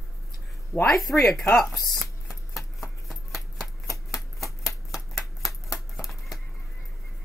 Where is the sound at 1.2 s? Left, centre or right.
Centre.